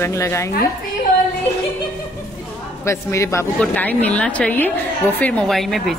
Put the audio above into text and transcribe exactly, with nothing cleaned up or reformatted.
रंग लगाएंगे। बस मेरे बाबू को टाइम मिलना चाहिए, वो फिर मोबाइल में बिजी।